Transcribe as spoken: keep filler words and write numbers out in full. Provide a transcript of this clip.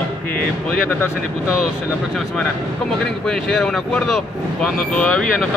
Que podría tratarse en diputados en la próxima semana. ¿Cómo creen que pueden llegar a un acuerdo cuando todavía no está